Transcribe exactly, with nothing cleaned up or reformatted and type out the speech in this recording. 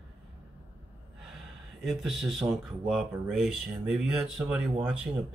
Emphasis on cooperation. Maybe you had somebody watching a